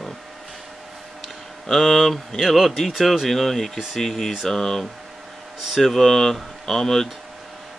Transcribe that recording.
Yeah, a lot of details, you know, you can see he's silver armored.